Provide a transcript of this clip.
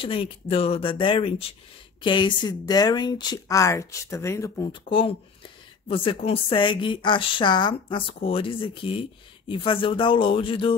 Da Derwent, que é esse Derwent Art, tá vendo? .com. Você consegue achar as cores aqui e fazer o download.